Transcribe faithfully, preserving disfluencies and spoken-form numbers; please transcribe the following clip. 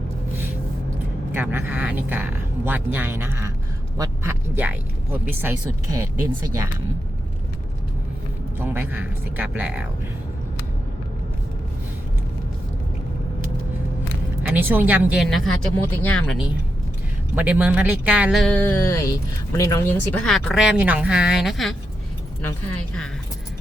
กลับนะคะ อันนี้ก็วัดใหญ่นะคะ วัดพระใหญ่พลวิสัยสุดเขตดินสยาม ตรงไปค่ะ สิกลับแล้ว อันนี้ช่วงยามเย็นนะคะ จะโมติยามแล้วนี่ บ่ได้เมืองนาฬิกาเลยวันนี้น้องยิงสิบห้าแรมอยู่หนองคายนะคะ หนองคายค่ะ